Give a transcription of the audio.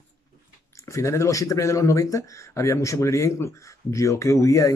Finales de los 80, finales de los 90, había mucha bulería, incluso yo que huía.